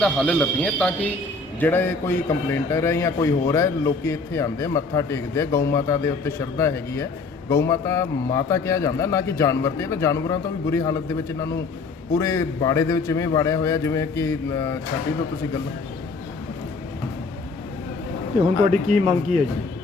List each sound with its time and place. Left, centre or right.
0.0 s a man's voice: centre
18.7 s speech: right